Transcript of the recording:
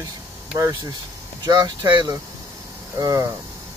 Versus Josh Taylor.